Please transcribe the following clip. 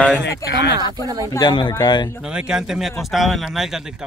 Cae. Ya no se cae. No ves que antes me acostaba en las nalgas del caballo.